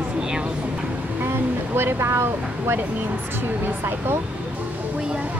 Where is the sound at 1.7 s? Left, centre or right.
Right.